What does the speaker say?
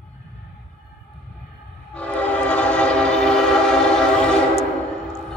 (no speech)